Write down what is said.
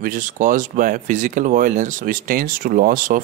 Which is caused by physical violence, which tends to loss of